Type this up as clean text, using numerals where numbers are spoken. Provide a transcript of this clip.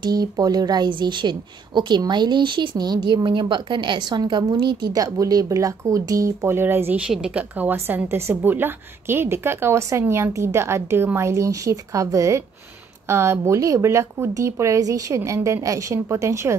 Depolarization. Okey, myelin sheath ni dia menyebabkan axon kamu ni tidak boleh berlaku depolarization dekat kawasan tersebut lah. Okey, dekat kawasan yang tidak ada myelin sheath covered, boleh berlaku depolarization and then action potential.